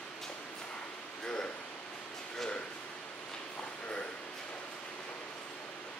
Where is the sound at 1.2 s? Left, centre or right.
Centre.